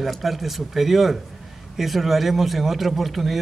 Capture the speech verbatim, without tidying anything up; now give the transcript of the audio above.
La parte superior. Eso lo haremos en otra oportunidad.